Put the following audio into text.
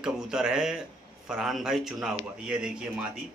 कबूतर है फरहान भाई चुना हुआ, ये देखिए मादी।